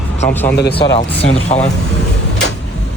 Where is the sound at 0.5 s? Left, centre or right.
Left.